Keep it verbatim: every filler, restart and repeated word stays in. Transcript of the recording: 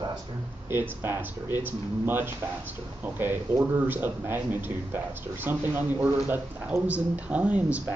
Faster? It's faster. It's much faster, okay? Orders of magnitude faster. Something on the order of a thousand times faster.